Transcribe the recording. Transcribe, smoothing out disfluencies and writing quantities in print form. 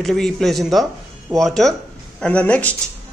We place in the water, and the next.